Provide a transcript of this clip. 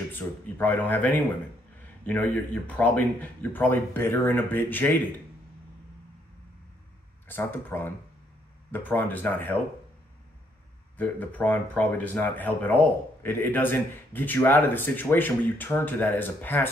With, you probably don't have any women. You know, you're probably bitter and a bit jaded. It's not the prawn. The prawn does not help. The prawn probably does not help at all. It doesn't get you out of the situation, but you turn to that as a